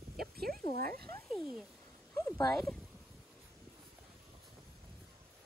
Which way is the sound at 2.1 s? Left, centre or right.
Centre.